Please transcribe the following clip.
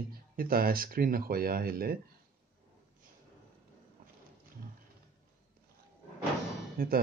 Hitia screen a khoi ahile, hitia.